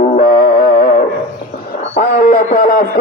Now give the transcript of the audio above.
আল্লাহ তাআলা।